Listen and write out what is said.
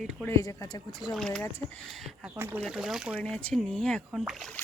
করে এই যে কাচাকুচি সব হয়ে গেছে, এখন পূজা টুজাও করে নিয়েছি, নিয়ে এখন।